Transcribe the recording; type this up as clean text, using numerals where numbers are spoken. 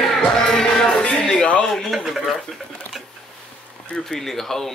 This nigga whole movie, bro. You repeat nigga whole.